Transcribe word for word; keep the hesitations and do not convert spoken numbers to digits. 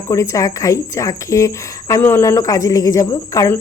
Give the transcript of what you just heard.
করে চা খাই, চা খেয়ে আমি অন্যান্য কাজে লেগে যাব, কারণ।